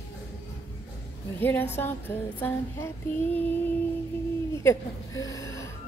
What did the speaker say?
You hear that song? 'Cause I'm happy.